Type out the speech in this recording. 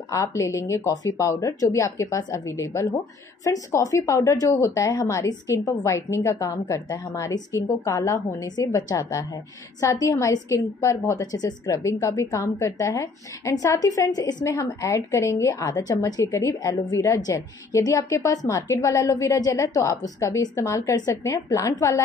आप ले लेंगे कॉफ़ी पाउडर, जो भी आपके पास अवेलेबल हो। Friends, coffee powder जो होता है हमारी स्किन पर वाइटनिंग का काम करता है, हमारी स्किन को काला होने से बचाता है, साथ ही हमारी स्किन पर बहुत अच्छे से स्क्रबिंग का भी काम करता है। एंड साथ ही फ्रेंड्स, इसमें हम ऐड करेंगे आधा चम्मच के करीब aloe vera gel. यदि आपके पास मार्केट वाला aloe vera gel है तो आप उसका भी इस्तेमाल कर सकते हैं, प्लांट वाला।